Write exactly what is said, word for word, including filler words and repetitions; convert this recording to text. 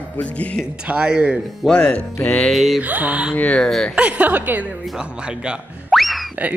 Was getting tired. What? Babe, come here. Okay, there we go. Oh my God.